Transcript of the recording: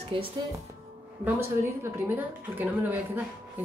Que este, vamos a abrir la primera porque no me lo voy a quedar.